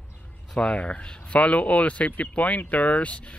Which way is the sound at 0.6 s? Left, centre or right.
Left.